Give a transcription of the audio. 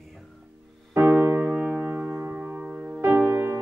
(no speech)